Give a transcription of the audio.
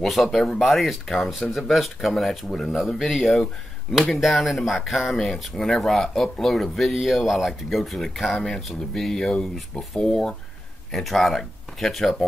What's up, everybody? It's the Common Sense Investor coming at you with another video. Looking down into my comments, whenever I upload a video, I like to go to the comments of the videos before and try to catch up.